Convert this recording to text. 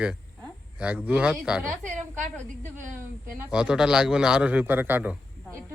এক দু হাত কাটো। এরকম কাটো, ওদিক দিয়ে পেনা। অতটা লাগবে না, আরো সেই পারে কাটো। একটু।